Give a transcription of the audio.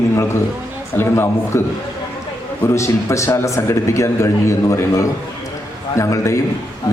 നിങ്ങൾക്ക് അല്ലെങ്കിൽ നമുക്ക് ഒരു ശില്പശാല സംഘടിപ്പിക്കാൻ കഴിഞ്ഞു എന്ന് പറയുന്നത് ഞങ്ങളുടെയും.